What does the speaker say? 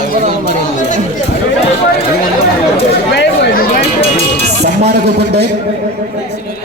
സമ്മാന കൂപ്പന്റെ.